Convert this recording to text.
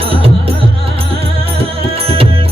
(no speech)